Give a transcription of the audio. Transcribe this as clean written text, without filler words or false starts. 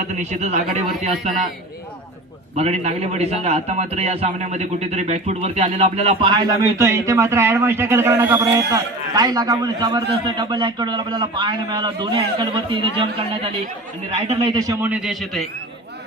निश्चितच आघाडीवरती असताना भराडी नागलेवाडी संघ आता मात्र या सामन्यामध्ये कुठेतरी बॅकफूट वरती आलेला आपल्याला पाहायला मिळतोय. इथे मात्र ॲडव्हान्स टॅकल करण्याचा प्रयत्न, काय लागावून जबरदस्त डबल अँकल आपल्याला पाहायला मिळाला. दोन्ही अँकल वरती इथे जम्प करण्यात आली आणि रायडरला इथे शमवण्यात यश येतंय.